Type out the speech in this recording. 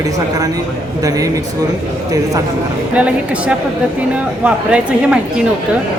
खडीसाखर आणि धने मिक्स करून त्याचं चाटण करावं. आपल्याला हे कशा पद्धतीनं वापरायचं हे माहिती नव्हतं.